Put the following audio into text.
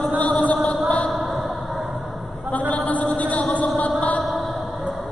2 044. Panggilan masuk ketiga 044.